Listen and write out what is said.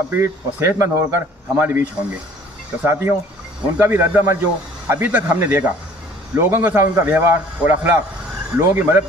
Complete और सेहतमंद होकर हमारे बीच होंगे। तो साथियों, उनका भी रद्द-अमल जो अभी तक हमने देखा, लोगों के साथ उनका व्यवहार और अखलाक, लोगों की मदद।